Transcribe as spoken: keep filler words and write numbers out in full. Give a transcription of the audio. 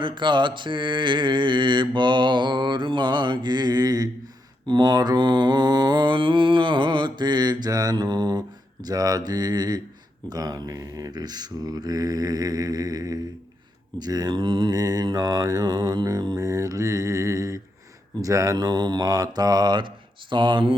কাছে বর মাগি, মরণ হতে যেন জাগি গানের সুরে। যেমনি নয়ন মেলি যেন মাতার স্তন।